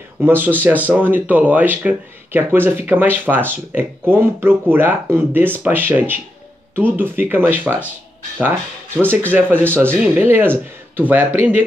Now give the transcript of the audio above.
uma associação ornitológica, que a coisa fica mais fácil. É como procurar um despachante. Tudo fica mais fácil, tá? Se você quiser fazer sozinho, beleza. Tu vai aprender.